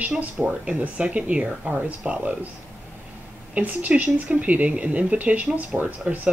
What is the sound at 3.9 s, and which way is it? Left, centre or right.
Speech, centre.